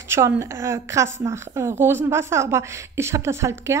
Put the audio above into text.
Schon krass nach Rosenwasser, aber ich habe das halt gerne.